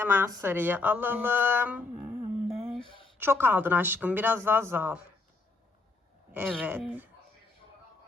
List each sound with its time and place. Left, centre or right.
0.0 s speech: centre
2.7 s a sound: right
3.2 s speech: centre
6.3 s speech: centre